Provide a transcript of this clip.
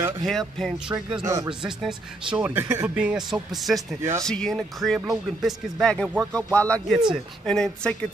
Hairpin triggers, no resistance. Shorty, for being so persistent. She in the crib loading biscuits bag and work up while I get it. And then take it.